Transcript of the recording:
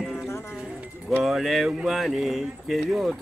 Gole umwani.